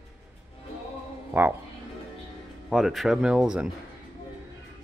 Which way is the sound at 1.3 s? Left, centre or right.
Centre.